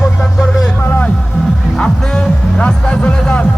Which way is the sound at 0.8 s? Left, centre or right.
Left.